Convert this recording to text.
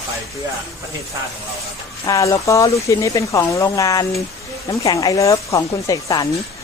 ไปเพื่อประเทศชาติของเราครับ แล้วก็ลูกชิ้นนี้เป็นของโรงงานน้ำแข็งไอเลิฟของคุณเสกสรร